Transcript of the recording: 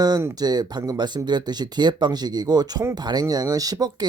이제 방금 말씀드렸듯이 DF 방식이고 총 발행량은 10억 개.